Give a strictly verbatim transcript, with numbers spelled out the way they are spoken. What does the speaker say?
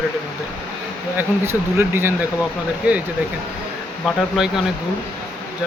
রেটের মধ্যে। তো এখন কিছু দুলের ডিজাইন দেখাবো আপনাদেরকে। এই যে দেখেন, বাটারফ্লাই কানের দুল।